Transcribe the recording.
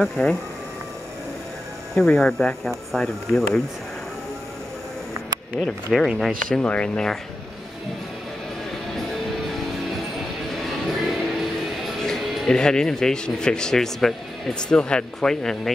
Okay, here we are back outside of Dillard's. They had a very nice Schindler in there. It had innovation fixtures, but it still had quite an amazing